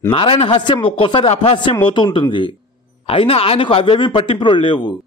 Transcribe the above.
నారాయణ హాస్యం ఒక్కోసారి అపహాస్యం అవుతూ ఉంటుంది. అయినా ఆయనకు అవేమీ పట్టింపులు లేవు.